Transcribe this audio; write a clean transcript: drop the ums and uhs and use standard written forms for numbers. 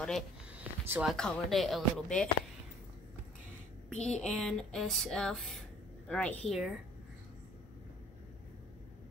It, so I colored it a little bit. BNSF right here.